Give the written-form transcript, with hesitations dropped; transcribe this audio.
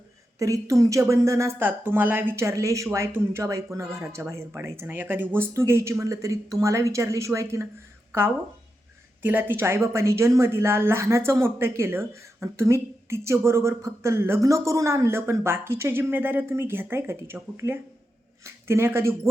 तरी तुमचे बंधन असतात. तुम्हाला विचारल्याशिवाय तुमच्या बायकोनं घराच्या बाहेर पडायचं नाही. एखादी वस्तू घ्यायची म्हणलं तरी तुम्हाला विचारल्याशिवाय तिनं का हो? तिला तिच्या आईबापांनी जन्म दिला, लहानाचं मोठं केलं आणि तुम्ही तिच्याबरोबर फक्त लग्न करून आणलं, पण बाकीच्या जिम्मेदाऱ्या तुम्ही घेताय का तिच्या कुठल्या? तिने एखादी